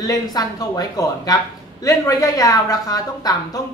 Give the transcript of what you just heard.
เล่นสั้นเข้าไว้ก่อนครับเล่นระยะยาวราคาต้องต่ำต้อง